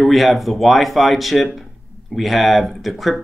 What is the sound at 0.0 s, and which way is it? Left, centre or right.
Speech, centre.